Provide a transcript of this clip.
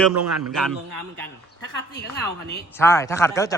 ดิมโรงงานเหมือนกัน โรงงานเหมือนกัน ถ้าคัดสีก็เงาคันนี้ ใช่ ถ้าขัดก็จะ